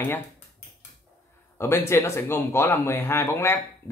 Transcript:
Nhé. Ở bên trên nó sẽ gồm có là 12 bóng led.